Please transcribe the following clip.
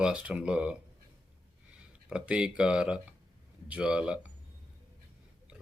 రాష్ట్రంలో ప్రతీకార జ్వాల.